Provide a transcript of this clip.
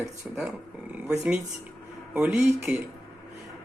Да? Візьміть олійки.